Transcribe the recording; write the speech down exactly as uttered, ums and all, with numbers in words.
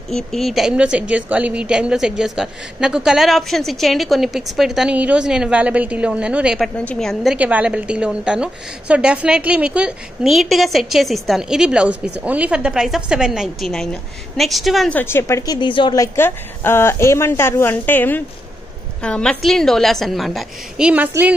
ఈ ఈ టైంలో సెట్ చేసుకోవాలి, ఈ టైంలో సెట్ చేసుకోవాలి. నాకు కలర్ ఆప్షన్స్ ఇచ్చేయండి, కొన్ని పిక్స్ పెడతాను. ఈ రోజు నేను అవైలబిలిటీలో ఉన్నాను, రేపటి నుంచి మీ అందరికీ అవైలబిలిటీలో ఉంటాను. సో డెఫినెట్లీ మీకు నీట్గా సెట్ చేసి ఇస్తాను. ఇది blouse piece only for the price of seven ninety nine. Next ones వచ్చేప్పటికి these are like ఏమంటారు అంటే మస్లిన్ డోలాస్ అనమాట. ఈ మస్లిన్.